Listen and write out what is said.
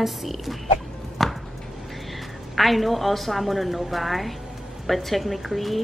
Let's see. I know also I'm on a no buy, but technically